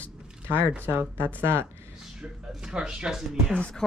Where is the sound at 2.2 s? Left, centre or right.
Centre.